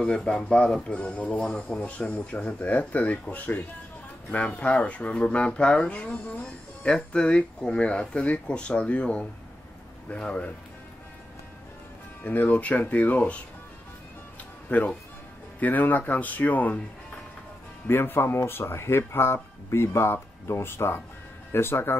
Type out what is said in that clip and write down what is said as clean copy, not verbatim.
De Bambaataa, pero no lo van a conocer mucha gente. Este disco sí. Man Parrish, remember Man Parrish? Este disco, mira, este disco salió, deja ver, en el 82. Pero tiene una canción bien famosa, Hip Hop Bebop Don't Stop. Esa canción.